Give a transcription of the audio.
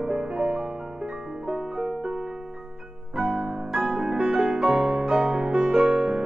(no speech)